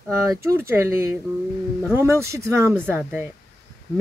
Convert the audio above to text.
ჭურჭელი, რომელშიც ვამზადე.